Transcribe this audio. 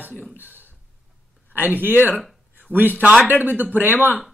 Assumes. And here we started with prema.